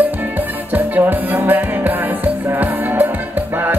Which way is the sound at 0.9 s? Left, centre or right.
Right.